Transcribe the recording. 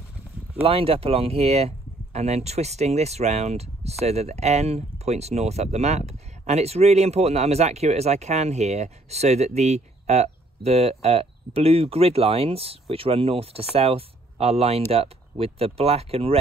Lined up along here, and then twisting this round so that the N points north up the map. And it's really important that I'm as accurate as I can here so that the blue grid lines, which run north to south, are lined up with the black and red.